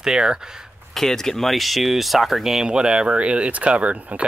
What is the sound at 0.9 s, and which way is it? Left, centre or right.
Speech, centre.